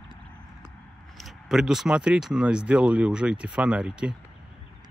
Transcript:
Предусмотрительно сделали уже эти фонарики.